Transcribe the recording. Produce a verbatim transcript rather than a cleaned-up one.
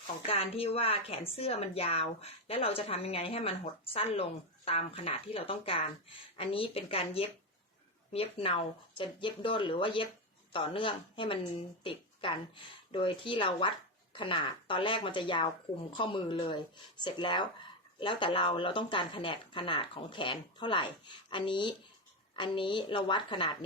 ของการที่ว่าแขนเสื้อมันยาว และเราจะทำยังไงให้มันหดสั้นลงตามขนาดที่เราต้องการ อันนี้เป็นการเย็บ เย็บเนาจะเย็บด้นหรือว่าเย็บต่อเนื่องให้มันติดกัน โดยที่เราวัดขนาดตอนแรกมันจะยาวคุมข้อมือเลย เสร็จแล้วแล้วแต่เราเราต้องการขนาดขนาดของแขนเท่าไหร่ อันนี้ อันนี้เราวัดขนาด